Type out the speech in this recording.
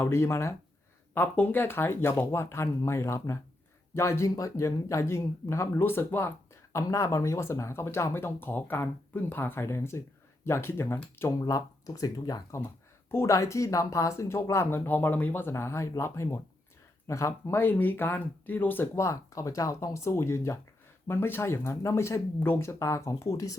าวดีมาแล้ว ปรับปรุงแก้ไขอย่าบอกว่าท่านไม่รับนะ อย่ายิงนะครับ รู้สึกว่าอำนาจบารมีวาสนาข้าพเจ้าไม่ต้องขอการพึ่งพาใครใดทั้งสิ้นอย่าคิดอย่างนั้นจงรับทุกสิ่งทุกอย่างเข้ามา ผู้ใดที่นำพาซึ่งโชคลาภเงินทองบารมีวาสนาให้รับให้หมด นะครับ ไม่มีการที่รู้สึกว่าข้าพเจ้าต้องสู้ยืนหยัด มันไม่ใช่อย่างนั้นนั่นไม่ใช่ดวงชะตาของผู้ที่